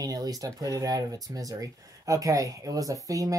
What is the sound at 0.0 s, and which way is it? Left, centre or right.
Speech, right.